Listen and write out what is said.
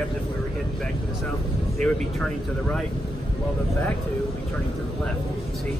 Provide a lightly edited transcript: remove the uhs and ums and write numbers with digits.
If we were heading back to the south, they would be turning to the right, while the back two would be turning to the left. You see?